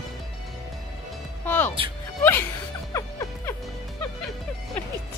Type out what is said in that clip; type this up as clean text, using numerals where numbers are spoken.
Whoa. What are you